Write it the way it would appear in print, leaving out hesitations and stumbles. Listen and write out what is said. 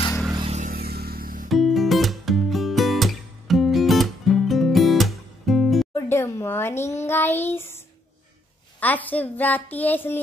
Good morning guys, आज शिवरात्रि है इसलिए।